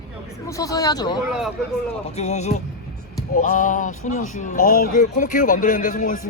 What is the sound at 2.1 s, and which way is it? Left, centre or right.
Speech, centre.